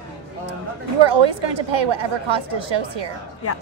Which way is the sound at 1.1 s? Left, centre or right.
Right.